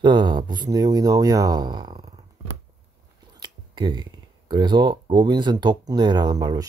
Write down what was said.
자, 무슨 내용이 나오냐? 오케이. 그래서 로빈슨 덕분에라는 말로.